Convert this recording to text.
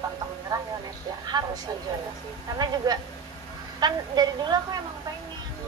Pantang menyerah ya, Nes ya. Harus sih, aja ya. Harus sih. Karena juga kan dari dulu aku emang pengen.